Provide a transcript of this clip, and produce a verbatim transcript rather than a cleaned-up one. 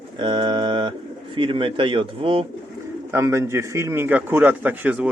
E, firmy T J W. Tam będzie filmik, akurat tak się złożyło.